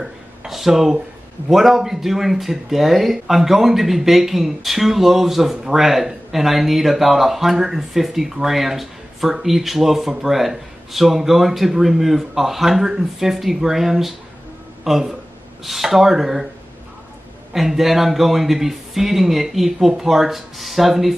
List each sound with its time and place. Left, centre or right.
0.5 s speech: centre
17.5 s speech: centre